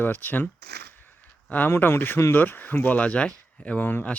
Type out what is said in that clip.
পারছেন, মোটামুটি সুন্দর বলা যায়। এবং।